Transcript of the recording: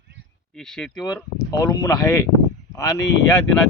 ही शेतीवर अवलंबून आहे आणि या दिनात.